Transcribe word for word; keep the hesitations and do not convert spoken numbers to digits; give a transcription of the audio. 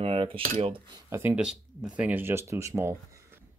America shield. I think this the thing is just too small.